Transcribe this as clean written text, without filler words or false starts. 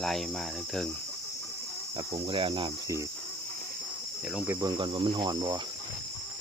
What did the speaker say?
ไหลมาเทิงๆ แล้วผมก็เลยเอาน้ำฉีด เดี๋ยวลงไปเบิ่งก่อนว่ามันฮ้อนบ่